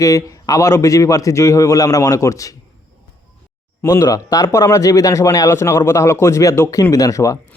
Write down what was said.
আবারও বিজেপি প্রার্থী জয়ী হবে বলে আমরা মনে করছি। বন্ধুরা, তারপর আমরা যে বিধানসভা নিয়ে আলোচনা করবো তা হলো কোচবিহার দক্ষিণ বিধানসভা।